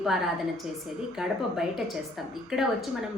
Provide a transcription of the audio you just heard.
దీపారాధన చేసేది గడప బయట చేస్తాం. ఇక్కడ వచ్చి మనం